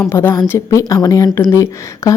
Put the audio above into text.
పద అని చెప్పి అవని అంటుంది.